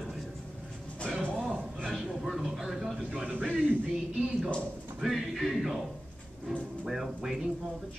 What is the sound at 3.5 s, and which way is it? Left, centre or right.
Speech, right.